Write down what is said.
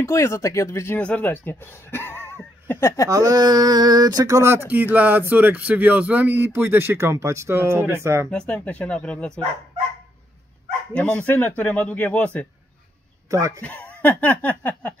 Dziękuję za takie odwiedziny serdecznie. Ale czekoladki dla córek przywiozłem i pójdę się kąpać, to Dla córek. obiecałem. Następne się nabrał dla córek. Ja mam syna, który ma długie włosy. Tak.